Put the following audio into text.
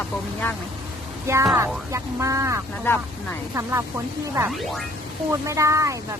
โปรมียากไหม ยาก ยากมาก ระดับไหน สำหรับคนที่แบบ พูดไม่ได้แบบ